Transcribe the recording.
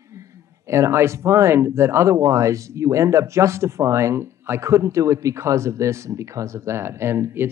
And I find that otherwise you end up justifying, I couldn't do it because of this and because of that. And